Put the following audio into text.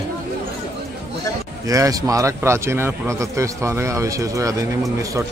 यह स्मारक प्राचीन और पुरातत्व स्थान अवशेषों अधिनियम 1900।